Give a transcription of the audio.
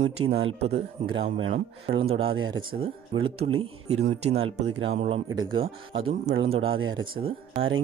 140 gram വേണം, വെള്ളം തൊടാതെ അരച്ചത്. വെളുത്തുള്ളി 240 ഗ്രാമോളം എടുക്കുക, അതും വെള്ളം തൊടാതെ അരച്ചത്. നാരങ്ങ.